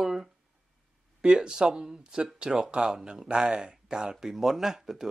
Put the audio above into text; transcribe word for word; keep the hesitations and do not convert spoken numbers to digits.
ពាក្យសុំសិទ្ធិជ្រកកោននឹងដែរកាលពីមុនណា។